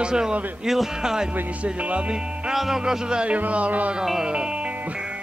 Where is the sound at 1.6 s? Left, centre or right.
Right.